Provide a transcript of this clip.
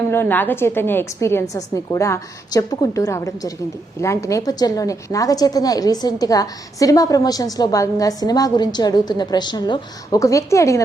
Naga Chaitanya experiences ని కూడా చెప్పుకుంటూ రావడం జరిగింది. ఇలాంటి నేపథ్యంలోనే నాగ చైతన్య రీసెంట్ గా సినిమా ప్రమోషన్స్ లో భాగంగా సినిమా గురించి అడుగుతున్న ప్రశ్నల్లో ఒక వ్యక్తి అడిగిన